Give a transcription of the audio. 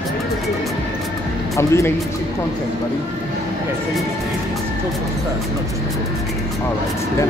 I'm doing a YouTube content, buddy. Yeah, so you need to talk to us first, not just record. All right. Then.